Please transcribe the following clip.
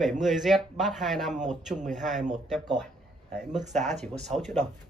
70Z bát 2 năm, 1 chung 12, một tép còi. Đấy, mức giá chỉ có 6 triệu đồng.